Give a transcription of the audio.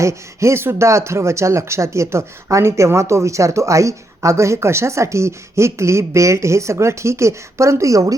हे सुद्धा अथर्वच्या लक्षात येतं आणि तेव्हा तो विचारतो, आई अगं हे कशासाठी? ही क्लिप, बेल्ट हे सगळं ठीक आहे, परंतु एवढी